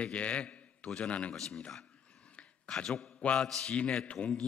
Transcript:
세계에 도전하는 것입니다. 가족과 지인의 동의.